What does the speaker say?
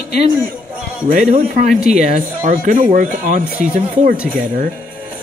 And Red Hood Prime DS are gonna work on Season 4 together.